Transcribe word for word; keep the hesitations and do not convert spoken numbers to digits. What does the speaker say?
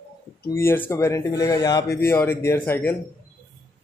Two years का warranty मिलेगा यहाँ पे भी। और एक गियर साइकिल।